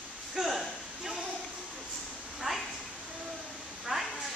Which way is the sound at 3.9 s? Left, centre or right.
Centre.